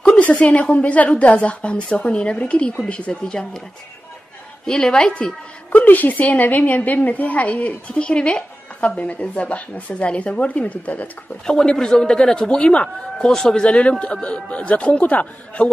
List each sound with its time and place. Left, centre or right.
0.2 s a woman's voice: left; by 3.6 s centre
4.6 s a man's voice: centre
5.7 s a woman's voice: left
11.4 s a man's voice: centre